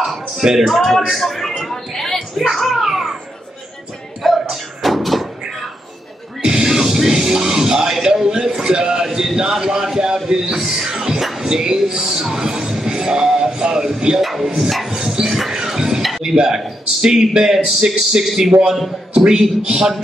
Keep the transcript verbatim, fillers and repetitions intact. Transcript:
Better place. All right, no lift. Uh, did not lock out his knees. Uh, uh, yellow. Be back. Steve Mann, six sixty-one, three hundred.